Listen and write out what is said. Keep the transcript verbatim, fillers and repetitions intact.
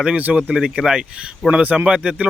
பதவி சுகத்தில் இருக்கிறாய். உனது சம்பாத்தியத்தில்.